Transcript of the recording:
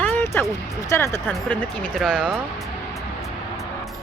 살짝 웃자란 듯한 그런 느낌이 들어요.